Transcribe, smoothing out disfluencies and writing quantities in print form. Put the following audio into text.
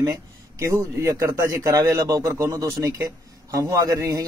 में केहू या करता जे करावे ला बा ओकर कोनो दोष नहीं खे। हमहू अगर नहीं है।